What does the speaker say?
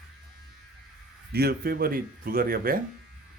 Your favorite Bulgaria band?